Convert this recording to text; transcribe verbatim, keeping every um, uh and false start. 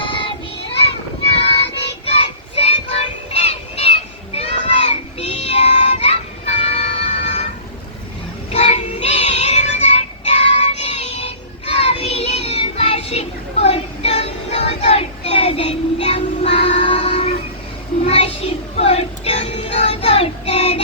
ഇറങ്ങാതെ കച്ച കൊണ്ടെന്നെ തുവർത്തിയതമ്മ. കണ്ണേറു തട്ടാതെ എൻ കവിളിൽ മഷി പൊട്ടുന്നു തൊട്ടതെന്നമ്മ, മഷി പൊട്ടുന്നു തൊട്ടത്.